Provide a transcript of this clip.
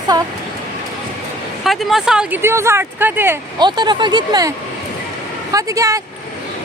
Masal. Hadi Masal, gidiyoruz artık hadi. O tarafa gitme. Hadi gel.